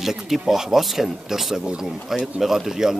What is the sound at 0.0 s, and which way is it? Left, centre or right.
Speech, centre.